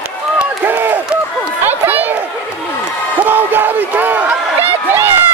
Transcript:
Kick! Okay. Come on, Gabby, kick! Good job!